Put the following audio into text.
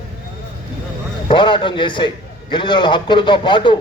పోరాటం చేసే గిరిజనుల హక్కులతో పాటు.